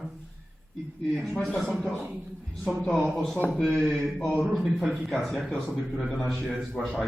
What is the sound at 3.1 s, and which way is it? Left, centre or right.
A man's voice, centre.